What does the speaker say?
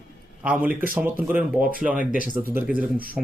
আওয়ামী লীগকে সমর্থন করে প্রভাবশালী অনেক দেশ আছে, তোদেরকে যেরকম।